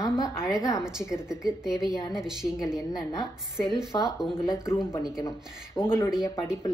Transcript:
நாம அழகாக அமைச்சிக்கிறதுக்கு தேவையான விஷயங்கள் என்னன்னா, செல்ஃபாக உங்களை க்ரூம் பண்ணிக்கணும். உங்களுடைய படிப்பு.